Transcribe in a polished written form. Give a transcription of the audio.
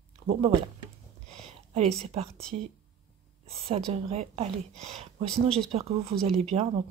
Bon, bah voilà. Allez, c'est parti. Ça devrait aller. Bon, sinon, j'espère que vous, vous allez bien. Donc,